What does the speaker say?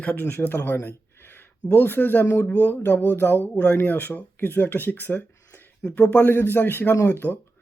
শেখার জন্য, সেটা তার হয় নাই। বলছে যে আমি উঠবো, যাবো, যাও উড়াই নিয়ে আসো, কিছু একটা শিখছে। প্রপারলি যদি তাকে শেখানো হতো।